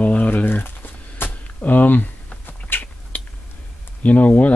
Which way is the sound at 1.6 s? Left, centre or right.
Left.